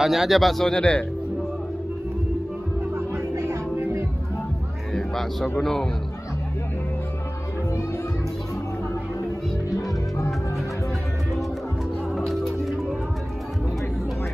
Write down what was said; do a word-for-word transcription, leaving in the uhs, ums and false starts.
Tanya aja baksonya deh. Nih, bakso gunung.